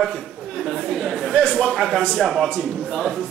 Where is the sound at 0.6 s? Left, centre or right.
Centre.